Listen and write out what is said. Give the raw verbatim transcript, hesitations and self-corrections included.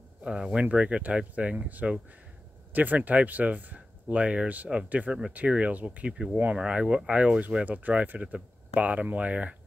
uh, windbreaker type thing. So different types of layers of different materials will keep you warmer. I, w- I always wear the Dri-FIT at the bottom layer.